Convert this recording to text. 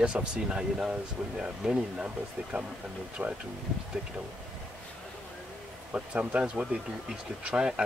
Yes, I've seen hyenas when there are many in numbers, they come and they try to take it away. But sometimes what they do is they try.